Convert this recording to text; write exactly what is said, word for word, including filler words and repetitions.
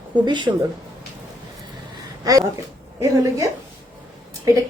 খুবই সুন্দর। ওকে, এ হলো গিয়ে এটা।